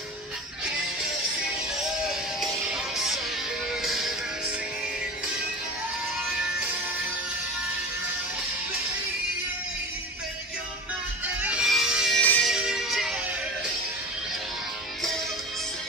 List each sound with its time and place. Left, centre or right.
2.0 s music: centre
11.4 s music: centre